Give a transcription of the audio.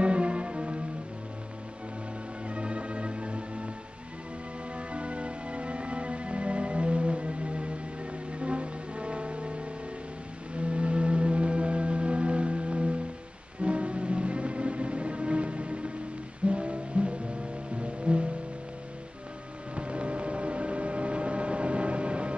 (no speech)